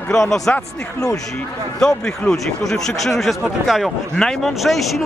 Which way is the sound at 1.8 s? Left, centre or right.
Centre.